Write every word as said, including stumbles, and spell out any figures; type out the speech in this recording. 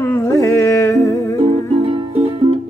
Live.